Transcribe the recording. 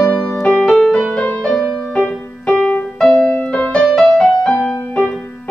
(no speech)